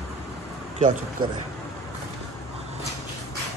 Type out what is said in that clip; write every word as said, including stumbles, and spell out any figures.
क्या चक्कर है।